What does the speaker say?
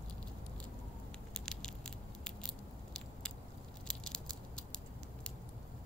(no speech)